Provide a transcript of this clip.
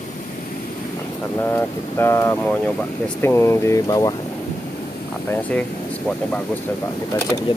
Karena kita mau nyoba casting di bawah. Katanya sih spotnya bagus, coba kita cek aja.